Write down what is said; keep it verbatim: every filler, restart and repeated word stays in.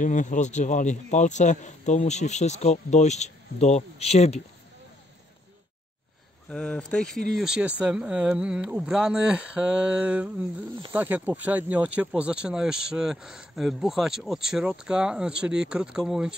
Będziemy rozgrzewali palce, to musi wszystko dojść do siebie. W tej chwili już jestem ubrany, tak jak poprzednio, ciepło zaczyna już buchać od środka, czyli krótko mówiąc.